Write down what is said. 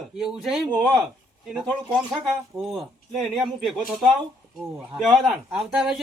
એવું છે એમ? ઓહો, એને થોડું કોમ છે કા? ઓહો. એટલે એને હું ભેગો થતો આવું. ઓહો, હા. બેહવા તાણ. આવતા રહેજો.